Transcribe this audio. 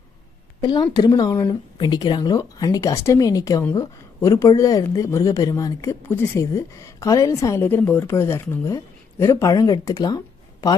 எல்லாம் திருமணம் ஆகணும்னு வேண்டிக்கிறாங்களோ அன்னைக்கு அஷ்டமி அன்னைக்கு அவங்க ஒரு பொழுதாக இருந்து முருகப்பெருமானுக்கு பூஜை செய்து காலையில் சாயங்காலம் வரைக்கும் நம்ம ஒரு பொழுதாக இருக்கணுங்க. வெறும் பழங்க எடுத்துக்கலாம். பால்.